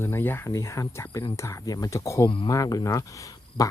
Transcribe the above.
นะหญ้านี้ห้ามจับเป็นอันขาดเนี่ยมันจะคมมากเลยนะ